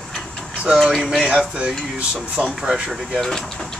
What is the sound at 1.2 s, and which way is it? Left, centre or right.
Speech, centre.